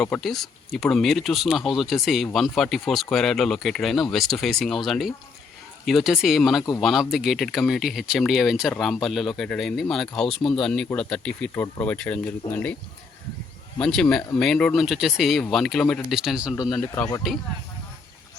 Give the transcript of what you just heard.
Properties. ఇప్పుడు మీరు చూస్తున్న హౌస్ వచ్చేసి 144 స్క్వేర్ యార్డ్లో లొకేటెడ్ అయిన west facing house అండి. ఇది వచ్చేసి మనకు one of the gated community HMDA venture రాంపల్లిలో located అయింది. మనకు హౌస్ ముందు అన్నీ కూడా 30 feet road provide చేయడం జరుగుతుందండి. మంచి మెయిన్ రోడ్ నుంచి వచ్చేసి 1 కిలోమీటర్ డిస్టెన్స్ ఉంటుందండి ప్రాపర్టీ.